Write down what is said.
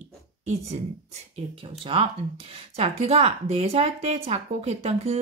isn't 이렇게 오죠. 자, 그가 4살 때 작곡했던 그